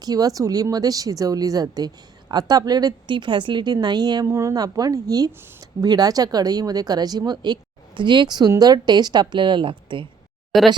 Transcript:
किंवा चुलीमध्ये शिजवली जाते. आता आपल्याकडे ती फॅसिलिटी नाही आहे म्हणून आपण ही भिडाच्या कढईमध्ये करायची. मग एक त्याची एक सुंदर टेस्ट आपल्याला लागते. तर.